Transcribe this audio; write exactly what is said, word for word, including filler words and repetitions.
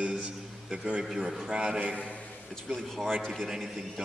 They're very bureaucratic. It's really hard to get anything done.